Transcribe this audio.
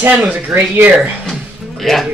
10 was a great year. Yeah.